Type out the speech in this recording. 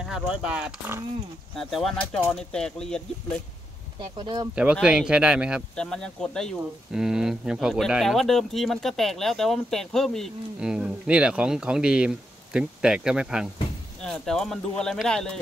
500 บาท นะแต่ว่าหน้าจอนี่แตกละเอียดยิบเลย แตกกว่าเดิม แต่ว่าเครื่องยังใช้ได้ไหมครับ แต่มันยังกดได้อยู่ ยังพอกดได้ แต่ว่าเดิมทีมันก็แตกแล้ว แต่ว่ามันแตกเพิ่มอีก นี่แหละของดีถึงแตกก็ไม่พัง แต่ว่ามันดูอะไรไม่ได้เลย